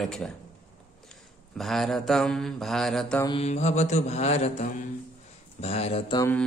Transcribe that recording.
ରଖିବା। ଭାରତಂ ଭାରତಂ ଭବତୁ ଭାରତಂ, ଭାରତಂ।